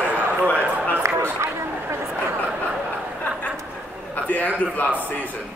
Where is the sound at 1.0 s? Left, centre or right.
Right.